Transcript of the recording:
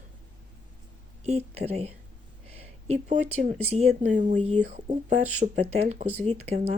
І 3. І потім з'єднуємо їх у першу петельку, звідки в нас.